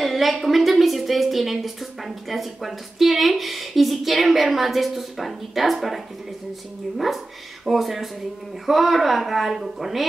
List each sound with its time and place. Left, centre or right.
0.0 s a woman's voice: centre
7.6 s a woman's voice: centre